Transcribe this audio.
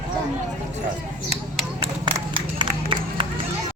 धन्यवाद.